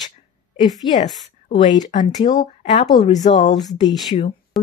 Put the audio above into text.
If yes, wait until Apple resolves the issue.